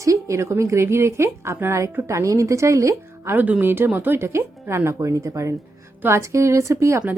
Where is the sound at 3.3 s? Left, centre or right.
Right.